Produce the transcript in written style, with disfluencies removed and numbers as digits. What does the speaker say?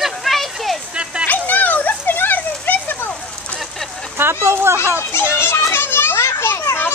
Breaking. Step back. I know, this thing is invisible. Papa will help you.